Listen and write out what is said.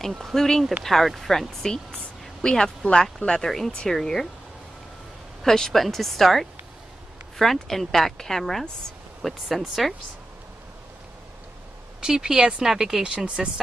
Including the powered front seats. We have black leather interior, push button to start, front and back cameras with sensors, GPS navigation system.